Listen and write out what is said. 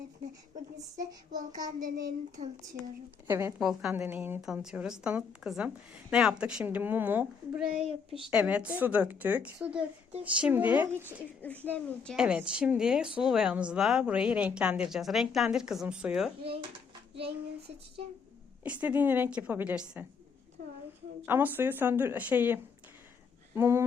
Bugün size volkan deneyini tanıtıyorum. Evet, volkan deneyini tanıtıyoruz. Tanıt kızım. Ne yaptık şimdi? Mumu. Buraya yapıştırdık. Evet, su döktük. Su döktük. Mumu hiç üflemeyeceğiz. Evet, şimdi sulu boyamızla burayı renklendireceğiz. Renklendir kızım suyu. Rengini seçeceğim. İstediğin renk yapabilirsin. Tamam. İlk önce Ama suyu söndür, şeyi mumun.